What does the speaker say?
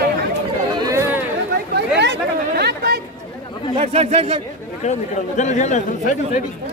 Side.